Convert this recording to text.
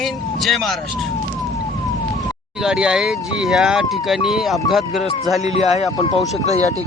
हिंद, जय महाराष्ट्र. गाडी आहे जी ह्या ठिकाणी अपघातग्रस्त झालेली आहे. आपण पाहू शकता या ठिकाणी.